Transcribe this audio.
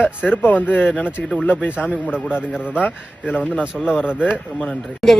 செருப்பை வந்து நினச்சிக்கிட்டு உள்ளே போய் சாமி கும்பிடக்கூடாதுங்கிறத தான் இதில் வந்து நான் சொல்ல வர்றது. ரொம்ப நன்றி. இந்த